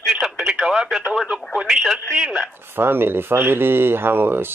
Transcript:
Nitampeleka wapi? Hata uwezo kukodisha sina. Family.